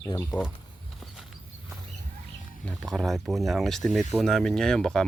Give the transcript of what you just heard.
Ayan po. Napakarami po niya. Ang estimate po namin ngayon, baka